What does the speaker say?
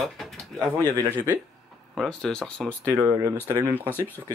Avant il y avait l'AGP, voilà, ça ressemble, c'était le même principe, sauf que